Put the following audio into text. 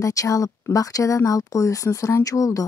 Чалып, бакчадан алып коюусун суранчу болду.